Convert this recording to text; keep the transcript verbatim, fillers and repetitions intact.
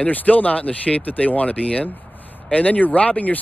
And they're still not in the shape that they want to be in. And then you're robbing yourself.